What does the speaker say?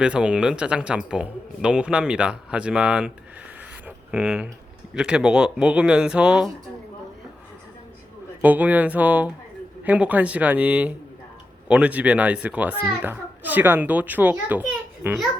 집에서 먹는 짜장 짬뽕 너무 흔합니다. 하지만 이렇게 먹으면서 행복한 시간이 어느 집에나 있을 것 같습니다. 시간도 추억도.